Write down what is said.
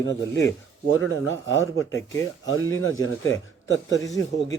ದಿನದಲ್ಲಿ ವರುಣನ ಆರ್ಭಟಕ್ಕೆ ಅಲ್ಲಿನ ಜನತೆ ತತ್ತರಿಸಿ ಹೋಗಿದ್ದಾರೆ.